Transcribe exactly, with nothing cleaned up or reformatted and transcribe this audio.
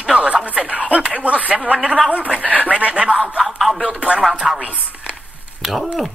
Does. I would have said, okay, well, the seven one nigga not open. Maybe, maybe I'll, I'll, I'll build the plan around Tyrese. I don't know.